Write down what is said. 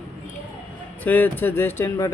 So এই হচ্ছে জেস্ট inverter.